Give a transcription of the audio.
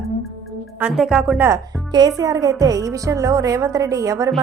అంతేకాకుండా కేసీఆర్కి అయితే ఈ విషయంలో రేవంత్ రెడ్డి ఎవరి